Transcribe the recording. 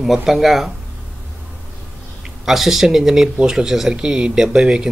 మొత్తంగా assistant engineer పోస్టులు వచ్చేసరికి 70 వేకెన్సీ.